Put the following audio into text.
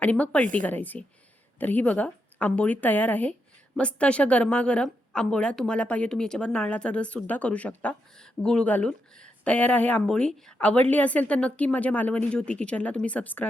आणि मग पलटी करायची. तर ही बघा आंबोळी तयार आहे. मस्त अशा गरमागरम आंबोळ्या. तुम्हाला पाहिजे तुम्ही याच्यावर नारळाचा रससुद्धा करू शकता गूळ घालून. तयार आहे आंबोळी. आवडली असेल तर नक्की माझ्या मालवणी ज्योती किचनला तुम्ही सबस्क्राईब.